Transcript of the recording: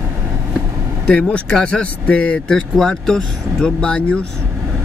Tenemos casas de 3 cuartos, 2 baños.